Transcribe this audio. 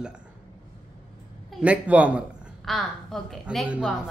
Neck warmer. ആ, okay, neck warmer.